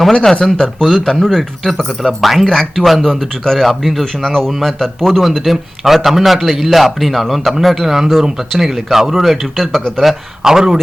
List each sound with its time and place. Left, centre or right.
0.1 s speech: centre
0.9 s a man's voice: centre
4.0 s speech: centre
4.6 s a man's voice: centre
10.4 s speech: centre